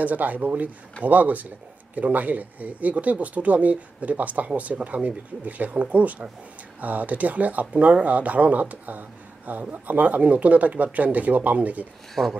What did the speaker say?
এটা আহিব বুলি ভবা গৈছিলে, কিন্তু নাহিলে। এই গোটেই বস্তুটো আমি যদি পাঁচটা সমষ্টিৰ কথা আমি বিশ্লেষণ কৰোঁ ছাৰ, তেতিয়াহ'লে আপোনাৰ ধাৰণাত আমি নতুন এটা কিবা ট্ৰেণ্ড দেখিব পাম নেকি পৰৱৰ্তী?